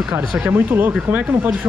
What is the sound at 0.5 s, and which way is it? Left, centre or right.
Speech, right.